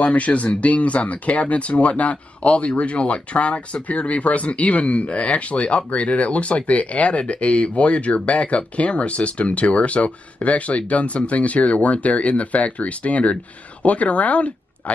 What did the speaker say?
Blemishes and dings on the cabinets and whatnot. All the original electronics appear to be present, even actually upgraded. It looks like they added a Voyager backup camera system to her, so they've actually done some things here that weren't there in the factory standard. Looking around, I